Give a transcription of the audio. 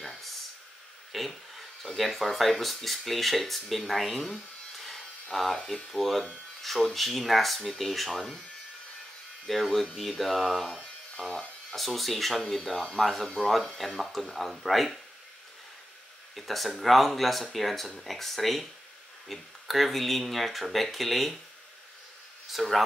Okay, so again, for fibrous dysplasia, it's benign. It would show GNAS mutation. There would be the association with the Mazabraud and McCune-Albright. It has a ground glass appearance on X-ray with curvilinear trabeculae surrounding.